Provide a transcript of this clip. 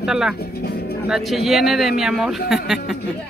Está la Cheyenne de mi amor.